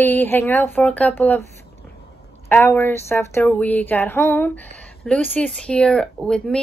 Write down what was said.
We hang out for a couple of hours after we got home. Lucy's here with me.